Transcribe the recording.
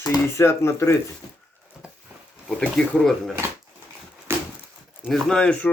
60 на 30. По таких розмірах. Не знаю, що.